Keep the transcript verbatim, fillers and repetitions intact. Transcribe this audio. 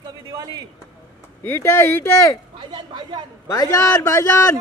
कभी दिवाली। हिट है, हिट है भाईजान, भाईजान, भाईजान।